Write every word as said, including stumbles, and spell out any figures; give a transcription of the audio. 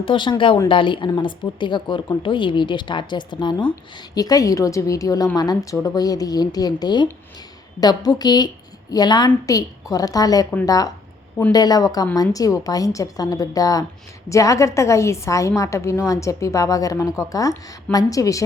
సంతోషంగా ఉండాలి అని మనస్ఫూర్తిగా కోరుకుంటూ ఈ వీడియో స్టార్ట్ చేస్తున్నాను. ఇక ఈరోజు వీడియోలో మనం చూడబోయేది ఏంటి అంటే, డబ్బుకి ఎలాంటి కొరత లేకుండా ఉండేలా ఒక మంచి ఉపాయం చెప్తాను బిడ్డ, జాగ్రత్తగా ఈ సాయి మాట విను అని చెప్పి బాబాగారు మనకు ఒక మంచి విషయం.